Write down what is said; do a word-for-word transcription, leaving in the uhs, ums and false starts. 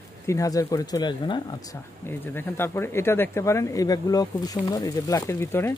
তিন হাজার করে চলে আসবে না? আচ্ছা, এই যে দেখেন, তারপরে এটা দেখতে পারেন, এই ব্যাগগুলো খুবই সুন্দর, এই যে ব্ল্যাকের ভিতরে।